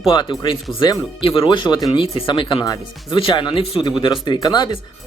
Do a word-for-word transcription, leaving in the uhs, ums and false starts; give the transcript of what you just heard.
Купати українську землю і вирощувати на ній цей самий канабіс. Звичайно, не всюди буде рости канабіс.